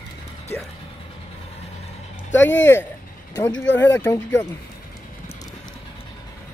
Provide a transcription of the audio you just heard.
짱이 경주견 해라, 경주견.